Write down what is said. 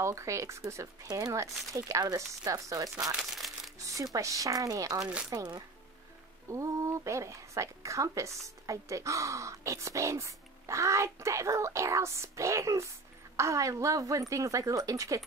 Owlcrate exclusive pin. Let's take out of this stuff so it's not super shiny on the thing. Ooh, baby. It's like a compass. I dig. Oh, it spins! Ah, that little arrow spins! Oh, I love when things like little intricate.